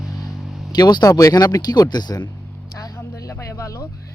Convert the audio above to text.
কি অবস্থা আপু, এখানে আপনি কি করতেছেন? আলহামদুলিল্লাহ ভাইয়া ভালো।